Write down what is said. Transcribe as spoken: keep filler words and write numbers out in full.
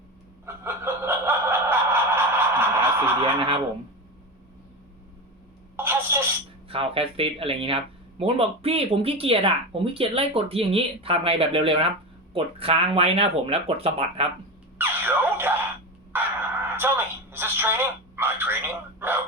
ดาร์ซีเดียสนะครับผม Kestis. คาลแคสติสอะไรอย่างนี้นะครับบางคนบอกพี่ผมขี้เกียจอ่ะ ผมขี้เกียจไล่กดทีอย่างนี้ทำไงแบบเร็วๆนะครับ กดค้างไว้นะผมแล้วกดสะบัดครับ Yoda. Tell me, is this training? My training? No.